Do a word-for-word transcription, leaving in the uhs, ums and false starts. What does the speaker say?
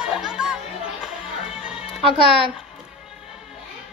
Okay.